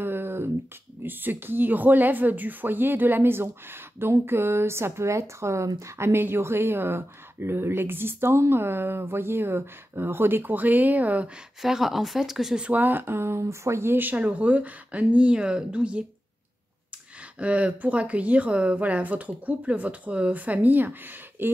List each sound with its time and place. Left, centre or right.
0.0 s a sound: right
1.0 s speech: right
11.6 s speech: centre
17.4 s speech: centre